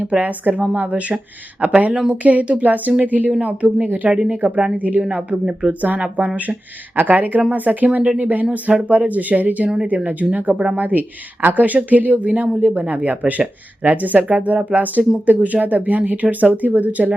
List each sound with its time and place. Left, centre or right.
0.0 s speech: right
4.5 s a woman's voice: right
6.9 s speech: right
10.5 s a woman's voice: right
10.8 s speech: right
12.4 s speech: right